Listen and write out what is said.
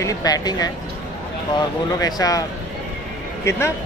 Batting है और वो लोग ऐसा कितना?